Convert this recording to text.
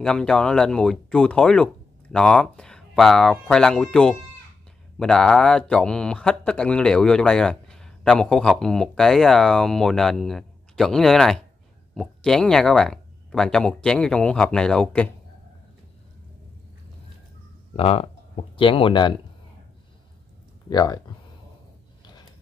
Ngâm cho nó lên mùi chua thối luôn. Đó. Và khoai lang ủ chua. Mình đã trộn hết tất cả nguyên liệu vô trong đây rồi. Ra một hỗn hợp, một cái mùi nền chuẩn như thế này. Một chén nha các bạn. Các bạn cho một chén vô trong hỗn hợp này là ok. Đó, một chén mùi nền. Rồi.